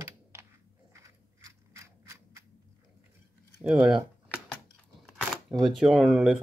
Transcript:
Et voilà. La voiture, on l'enlève.